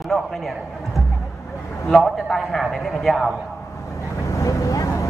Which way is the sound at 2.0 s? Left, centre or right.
Centre.